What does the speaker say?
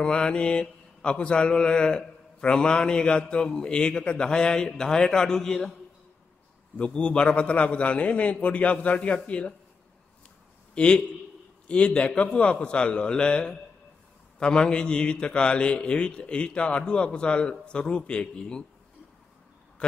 ප්‍රමාණයේ අකුසල් වල ප්‍රමාණය ගත්තොත් ඒකක 10ට අඩු කියලා. ලොකු බරපතල අකුසල් නෙමෙයි, මේ පොඩි අකුසල් ටිකක් කියලා. ඒ දැකපු අකුසල් වල තමන්ගේ ජීවිත කාලයේ ඊට අඩු අකුසල් ස්වරූපයකින්.